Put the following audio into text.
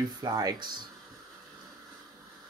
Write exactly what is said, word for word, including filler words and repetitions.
Flags.